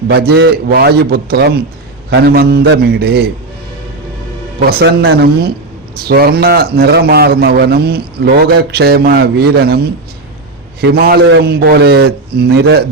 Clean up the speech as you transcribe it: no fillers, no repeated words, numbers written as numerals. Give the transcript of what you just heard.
ഭജേ വായുപുത്രം ഹനുമന്തമീഡേ. പ്രസന്നനും സ്വർണ്ണ നിറമാർന്നവനും ലോകക്ഷേമ വീരനും ഹിമാലയം പോലെ.